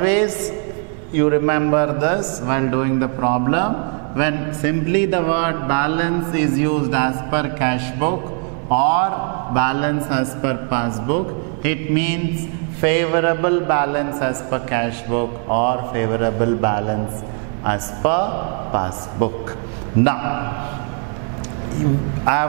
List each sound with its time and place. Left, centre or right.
0.0 s a man's voice: centre
22.2 s a man's voice: centre